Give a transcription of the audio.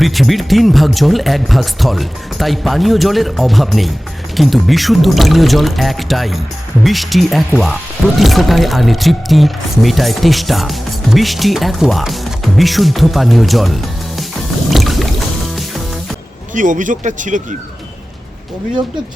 পৃথিবীর তিন ভাগ জল, এক ভাগ স্থল, তাই পানীয় জলের অভাব নেই। কিন্তু বিশুদ্ধ পানীয় জল একটাই, বৃষ্টি অ্যাকোয়া। প্রতি ফোটায় আনে তৃপ্তি, মেটায় তেষ্টা। বৃষ্টি অ্যাকোয়া, বিশুদ্ধ পানীয় জল। কি অভিযোগটা ছিল কি? অভিযোগটা।